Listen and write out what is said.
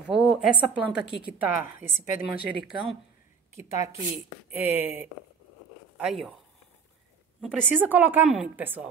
Essa planta aqui que tá, esse pé de manjericão que tá aqui, aí, ó. Não precisa colocar muito, pessoal.